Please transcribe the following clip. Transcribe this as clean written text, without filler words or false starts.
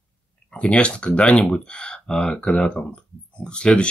Конечно, когда-нибудь, когда там в следующий